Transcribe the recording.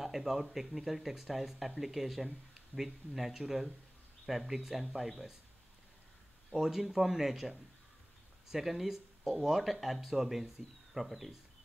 About technical textiles application with natural fabrics and fibers. Origin from nature. Second is water absorbency properties.